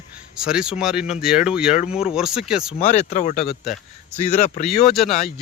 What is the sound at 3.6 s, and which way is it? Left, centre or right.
A man's voice, centre.